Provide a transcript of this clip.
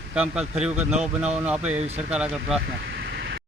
કામકાજ ફરી વખત નવો બનાવવાનો આપે એવી સરકાર આગળ પ્રાર્થના.